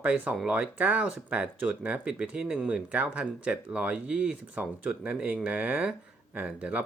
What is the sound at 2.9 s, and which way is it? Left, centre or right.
Speech, right.